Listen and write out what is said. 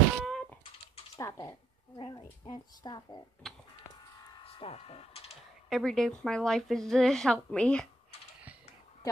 Stop it. Really. And stop it. Stop it. Every day of my life is this. Help me.